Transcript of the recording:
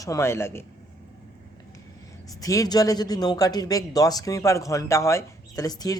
সময় লাগে? স্থির জলে যদি নৌকাটির বেগ 10 কিমি পার ঘন্টা হয়, তাহলে স্থির